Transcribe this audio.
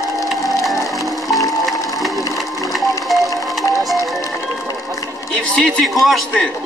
І всі ці кошти.